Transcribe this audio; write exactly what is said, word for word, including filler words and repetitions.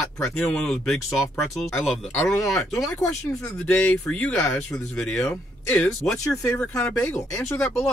Pretzel. You know, one of those big soft pretzels? I love them. I don't know why. So my question for the day for you guys for this video is, what's your favorite kind of bagel? Answer that below.